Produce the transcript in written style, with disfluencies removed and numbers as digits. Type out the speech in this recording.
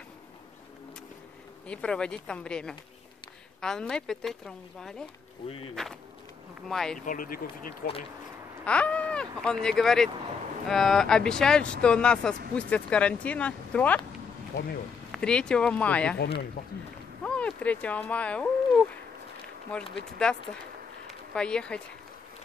И проводить там время. En mai, peut-être on va aller? Oui. В мае. Il parle de déconfiner le 3 mai. А, он мне говорит, обещают, что нас отпустят с карантина. 3? 3 mai, ouais. 3 мая. Le 3 mai, on est parti. О, 3 мая. У-у-у. Может быть, удастся поехать.